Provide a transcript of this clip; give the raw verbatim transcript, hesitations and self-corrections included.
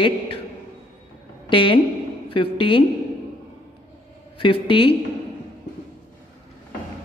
Eight, ten, fifteen, fifty.